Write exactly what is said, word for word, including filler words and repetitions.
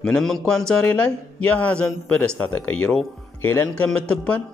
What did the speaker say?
ምንም እንኳን ዛሬ ላይ ያ ሐዘን በደስታ ተቀይሮ ሄለን ከምትባል።